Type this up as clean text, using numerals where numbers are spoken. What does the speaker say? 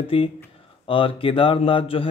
और केदारनाथ जो है।